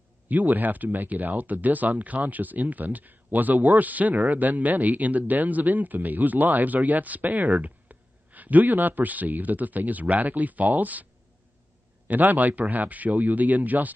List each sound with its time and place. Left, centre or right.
0.3 s speech: right
7.4 s speech: centre
7.9 s a man's voice: right
12.1 s speech: right